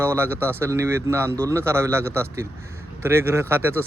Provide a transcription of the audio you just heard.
लागत असेल, निवेदनं, आंदोलनं करावी लागत असतील, तर हे गृह खात्याचं.